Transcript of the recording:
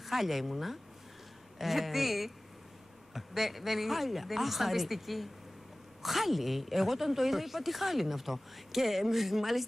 Χάλια ήμουνα. Γιατί; Δεν ήσασταν πιστική. Χάλι. Εγώ όταν το είδα είπα τι χάλι είναι αυτό. Και μάλιστα.